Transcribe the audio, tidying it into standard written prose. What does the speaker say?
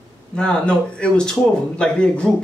Nah, no, it was two of them. Like they're a group.